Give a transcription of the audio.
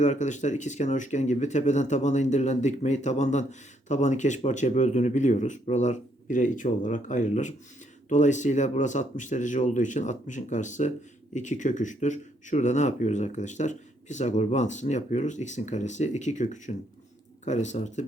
Arkadaşlar, ikizkenar üçgen gibi tepeden tabana indirilen dikmeyi tabandan tabanı iki eş parçaya böldüğünü biliyoruz. Buralar 1'e 2 olarak ayrılır. Dolayısıyla burası 60 derece olduğu için 60'ın karşısı 2 kök 3'tür. Şurada ne yapıyoruz arkadaşlar? Pisagor bağıntısını yapıyoruz. X'in karesi 2 kök 3'ün karesi artı.